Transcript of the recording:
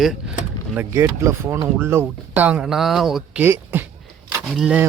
அந்த கேட்டில் ஃபோனை உள்ளே விட்டாங்கன்னா ஓகே, இல்லை.